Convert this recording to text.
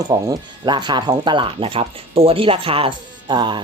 ของราคาท้องตลาดนะครับ ตัวที่ราคา